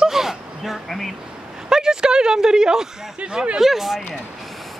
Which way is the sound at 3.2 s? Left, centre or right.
Right.